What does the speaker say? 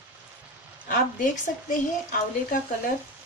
आप देख सकते हैं आंवले का कलर।